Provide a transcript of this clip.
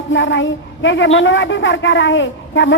असणार नाही. हे जे मनुवादी सरकार आहे, ह्या.